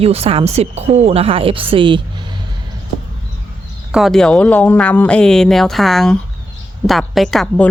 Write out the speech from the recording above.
อยู่ 30 คู่นะคะ FC ก็เดี๋ยวลองนำแนวทาง ดับไปกลับบน